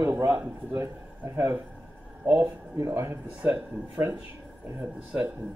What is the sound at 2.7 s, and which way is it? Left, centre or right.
Speech, right.